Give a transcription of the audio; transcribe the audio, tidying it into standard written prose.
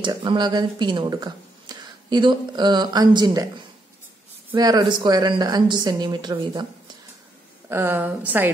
നമ്മളത് പി എന്ന് കൊടുക്കാം. ഇത് 5-ന്റെ വേറൊരു സ്ക്വയർ ഉണ്ട്, 5 സെന്റിമീറ്റർ വീതം സൈഡ്.